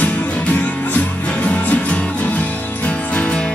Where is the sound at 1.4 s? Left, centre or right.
Left.